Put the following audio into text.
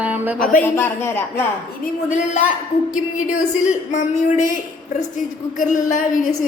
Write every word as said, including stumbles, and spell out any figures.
നമ്മൾ അപ്പൊ ഇനി- പറഞ്ഞുതരാം അല്ലേ? ഇനി മുതലുള്ള കുക്കിംഗ് വീഡിയോസിൽ മമ്മിയുടെ പ്രസ്റ്റീജ് കുക്കറിലുള്ള വീഡിയോസ്.